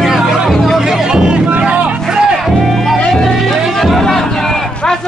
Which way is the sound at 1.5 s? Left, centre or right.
Right.